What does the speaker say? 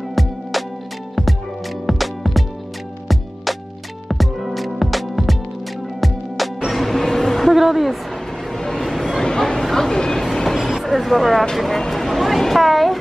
Look at all these. This is what we're after here. Hi.